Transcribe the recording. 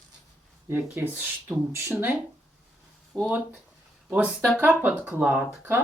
Якесь штучне. От. Ось така подкладка.